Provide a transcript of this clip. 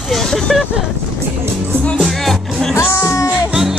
Oh my god. Hi.